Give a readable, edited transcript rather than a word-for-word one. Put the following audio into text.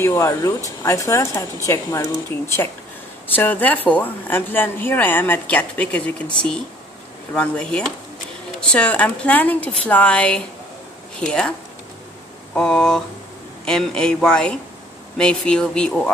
VOR route, I first have to check my routine checked. So therefore, here I am at Gatwick, as you can see, the runway here. So I'm planning to fly here, or MAY, Mayfield VOR.